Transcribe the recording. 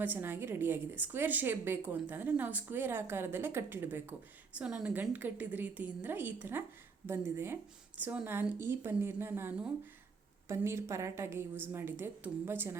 ಚೆನ್ನಾಗಿ ರೆಡಿಯಾಗಿದೆ. Square shape ಬೇಕು ಅಂತಂದರೆ ನಾವು ಸ್ಕ್ವೇರ್ ಆಕಾರದಲ್ಲೇ ಕಟ್ಟಿಡಬೇಕು. ಸೊ ನಾನು ಗಂಟು ಕಟ್ಟಿದ ರೀತಿಯಿಂದ ಈ ಥರ ಬಂದಿದೆ. ಸೊ ನಾನು ಈ ಪನ್ನೀರನ್ನ ನಾನು ಪನ್ನೀರ್ ಪರಾಟಾಗೆ ಯೂಸ್ ಮಾಡಿದ್ದೆ, ತುಂಬ ಚೆನ್ನಾಗಿ.